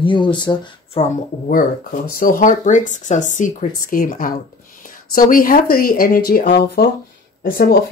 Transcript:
News from work. So heartbreaks, so secrets came out. So we have the energy of some of